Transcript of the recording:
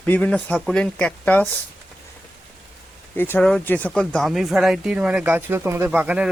বিভিন্ন succulent cactus, এছাড়াও যে সকল দামি ভ্যারাইটির মানে গাছগুলো তোমাদের বাগানে।